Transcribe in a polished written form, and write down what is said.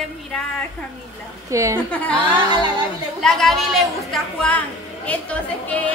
Mira, Camila. ¿Qué? Ah, a la Gaby le gusta. La Gaby le gusta Juan. Entonces que